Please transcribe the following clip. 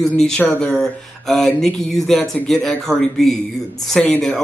Each other. Nicki used that to get at Cardi B, saying that,